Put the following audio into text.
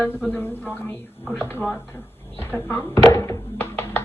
Зараз будемо з вами їх куштувати. Ось така.